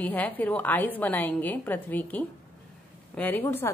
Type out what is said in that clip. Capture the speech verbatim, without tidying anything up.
है, फिर वो आईज बनाएंगे पृथ्वी की। Very good.